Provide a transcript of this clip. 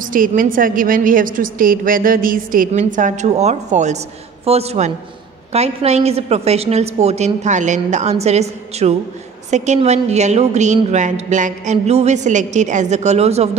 Statements are given. We have to state whether these statements are true or false. First one, kite flying is a professional sport in Thailand. The answer is true. Second one, yellow, green, red, black and blue were selected as the colors of the